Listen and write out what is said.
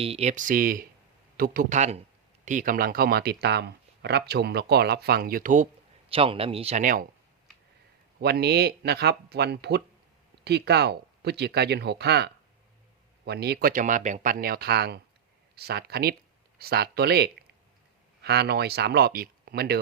FC ทุกท่านที่กำลังเข้ามาติดตามรับชมแล้วก็รับฟัง YouTube ช่องน้ำหมีชาแนล วันนี้นะครับวันพุธ ที่ 9 พฤศจิกายน 65 วันนี้ก็จะมาแบ่งปันแนวทาง ศาสตร์คณิต ศาสตร์ตัวเลข ฮานอย 3 รอบอีกเหมือนเดิม